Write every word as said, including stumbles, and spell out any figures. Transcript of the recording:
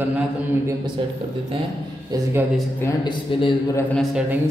करना है तो हम मीडियम पे सेट कर देते हैं। जैसे कि आप देख सकते हैं display brightness setting.